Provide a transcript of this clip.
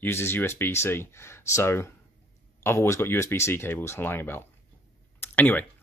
uses USB-C. So I've always got USB-C cables lying about. Anyway,